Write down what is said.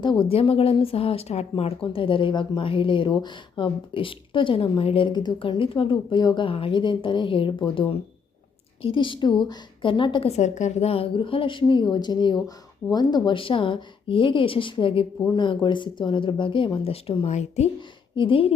ಉದ್ಯಮಗಳನ್ನು ಸಹ ಸ್ಟಾರ್ಟ್ ಮಾಡ್ಕೊತಾ ಇದ್ದಾರೆ ಇವಾಗ ಮಹಿಳೆಯರು. ಎಷ್ಟೋ ಜನ ಮಹಿಳೆಯರಿಗಿದು ಖಂಡಿತವಾಗ್ಲೂ ಉಪಯೋಗ ಆಗಿದೆ ಅಂತಲೇ ಹೇಳ್ಬೋದು. ಇದಿಷ್ಟು ಕರ್ನಾಟಕ ಸರ್ಕಾರದ ಗೃಹಲಕ್ಷ್ಮಿ ಯೋಜನೆಯು ಒಂದು ವರ್ಷ ಹೇಗೆ ಯಶಸ್ವಿಯಾಗಿ ಪೂರ್ಣಗೊಳಿಸಿತು ಅನ್ನೋದ್ರ ಬಗ್ಗೆ ಒಂದಷ್ಟು ಮಾಹಿತಿ. ಇದೇ.